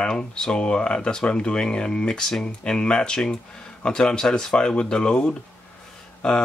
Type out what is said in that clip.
So that's what I'm doing, and mixing and matching until I'm satisfied with the load.